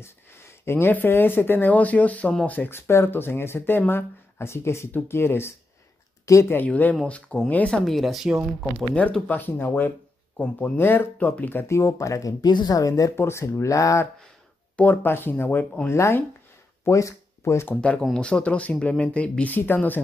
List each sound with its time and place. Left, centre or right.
0.0 s speech: left
2.9 s speech: left
6.5 s speech: left
7.8 s speech: centre
9.3 s speech: left
10.3 s speech: centre
10.8 s speech: left
11.6 s speech: left
13.1 s speech: left
13.6 s speech: left
15.0 s speech: left
15.9 s speech: left
17.7 s speech: centre